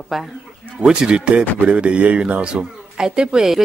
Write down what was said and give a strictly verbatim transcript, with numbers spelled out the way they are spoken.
Papa. What you dey tell people wey dey hear you now so? I tell people.